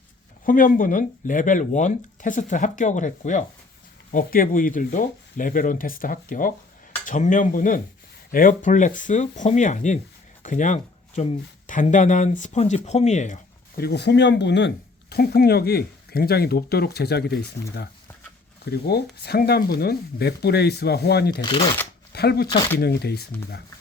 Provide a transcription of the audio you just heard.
후면부는 레벨 1 테스트 합격을 했고요. 어깨 부위들도 레벨 1 테스트 합격. 전면부는 에어플렉스 폼이 아닌 그냥 좀 단단한 스펀지 폼이에요. 그리고 후면부는 통풍력이 굉장히 높도록 제작이 되어 있습니다. 그리고 상단부는 넥 브레이스와 호환이 되도록 탈부착 기능이 되어 있습니다.